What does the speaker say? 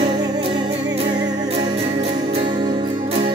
(no speech)